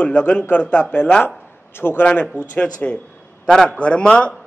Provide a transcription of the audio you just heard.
લગ્ન કરતા પહેલા છોકરાને પૂછે છે, તારા ઘરમાં